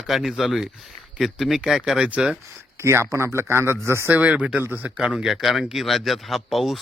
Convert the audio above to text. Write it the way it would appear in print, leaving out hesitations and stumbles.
काढणी चालू आहे की तुम्ही काय करायचं की आपण आपला कांदा जसं वेळ भेटेल तसं काढून घ्या, कारण की राज्यात हा पाऊस.